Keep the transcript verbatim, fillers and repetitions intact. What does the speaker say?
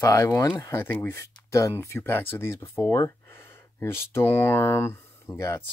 Five one. I think we've done a few packs of these before. Here's Storm. You got